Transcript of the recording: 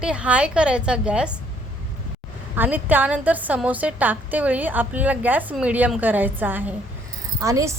हाय करायचा गॅस आणि त्यानंतर समोसे टाकतेवेळी आपल्याला गॅस मीडियम करायचा आहे आणि.